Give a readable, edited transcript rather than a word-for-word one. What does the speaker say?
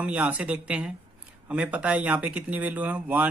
हम यहाँ से देखते हैं, हमें पता है यहाँ पे कितनी वैल्यू है, 1।